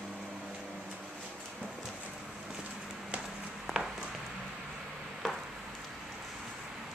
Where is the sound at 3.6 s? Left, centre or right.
Centre.